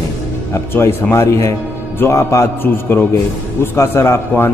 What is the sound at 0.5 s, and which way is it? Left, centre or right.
A man's voice, left.